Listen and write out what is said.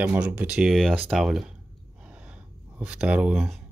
Я, может быть, ее и оставлю. Вторую.